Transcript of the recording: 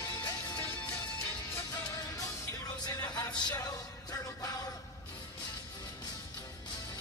Heroes in a half shell, turtle power.